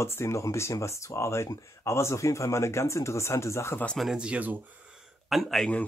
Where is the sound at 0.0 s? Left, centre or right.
Left.